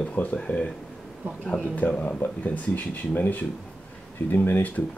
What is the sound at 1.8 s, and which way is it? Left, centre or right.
Speech, left.